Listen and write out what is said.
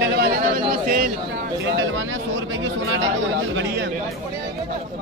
डलवा लेना इसमें सेल डलवाना है 100 रुपए की सोनाटेक की ओरिजिनल घड़ी है।